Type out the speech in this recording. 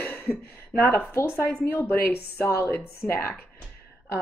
Not a full-size meal, but a solid snack.